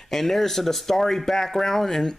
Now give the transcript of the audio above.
And there's the starry background, and